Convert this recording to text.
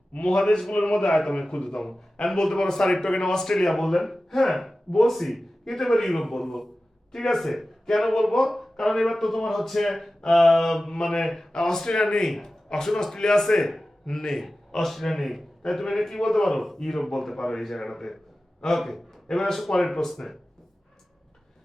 মহাদেশগুলোর মধ্যে আয়তনে ক্ষুদ্রতম। এখন বলতে পারো স্যার একটু আগে অস্ট্রেলিয়া বললেন, হ্যাঁ বলছি, কিন্তু এবার ইউরোপ বলবো, ঠিক আছে? কেন বলবো? কারণ এবার তো তোমার হচ্ছে মানে অস্ট্রেলিয়া নেই, অপশন অস্ট্রেলিয়া আছে? নেই, অস্ট্রেলিয়া নেই, তাই তুমি এটা কি বলতে পারো? ইউরোপ বলতে পারো এই জায়গাটাতে। ওকে, এবার আসো পরের প্রশ্নে।